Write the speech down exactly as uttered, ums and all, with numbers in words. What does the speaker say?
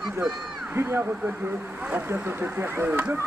De Julien Roselier, ancien sociétaire de.